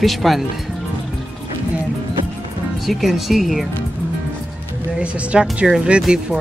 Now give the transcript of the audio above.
Fishpond, and as you can see here, there is a structure ready for